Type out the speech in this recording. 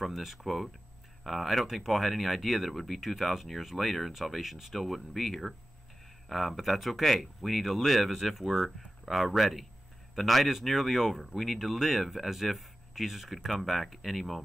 From this quote. I don't think Paul had any idea that it would be 2,000 years later and salvation still wouldn't be here. But that's okay. We need to live as if we're ready. The night is nearly over. We need to live as if Jesus could come back any moment.